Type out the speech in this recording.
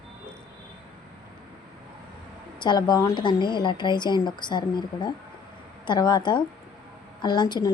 చాలా బాగుంటుందండి, ఇలా ట్రై చేయండి ఒకసారి మీరు కూడా. తర్వాత అల్లం చిన్న.